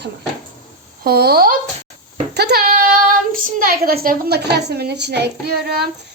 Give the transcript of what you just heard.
Tamam. Hop. Tatam. Şimdi arkadaşlar bunu da kasemin içine ekliyorum.